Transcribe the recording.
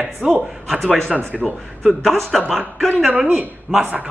やつを発売したんですけど、それ出したばっかりなのにまさか。